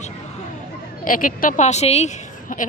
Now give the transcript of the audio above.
এক একটা পাশেই।